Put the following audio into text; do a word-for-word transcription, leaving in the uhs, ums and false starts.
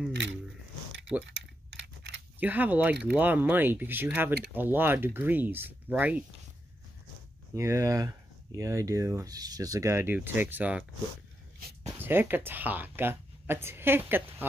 Hmm. What? You have a like lot of money because you have a, a lot of degrees, right? Yeah, yeah, I do. It's just I gotta do TikTok. TikTok? A TikTok?